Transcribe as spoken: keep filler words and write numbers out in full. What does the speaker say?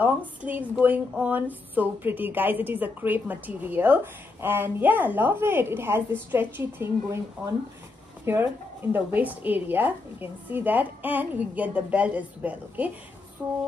Long sleeves going on, so pretty guys. It is a crepe material and yeah, love it. It has this stretchy thing going on here in the waist area, you can see that, and we get the belt as well. Okay, so.